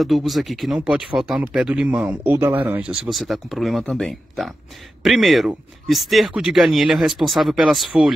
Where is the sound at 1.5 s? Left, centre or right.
Centre.